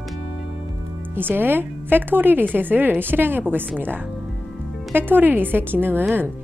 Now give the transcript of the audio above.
이제 factory reset을 실행해 보겠습니다. Factory reset 기능은